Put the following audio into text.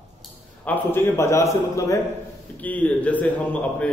आप सोचेंगे बाजार से मतलब है कि जैसे हम अपने